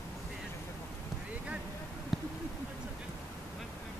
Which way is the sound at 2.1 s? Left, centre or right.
Centre.